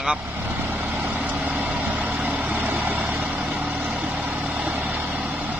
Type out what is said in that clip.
ครับ